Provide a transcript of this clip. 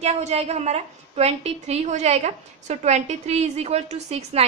क्या हो जाएगा हमारा 23 हो जाएगा। सो 23 is equal to 6 9।